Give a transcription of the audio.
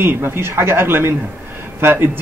مفيش حاجة أغلى منها. فال.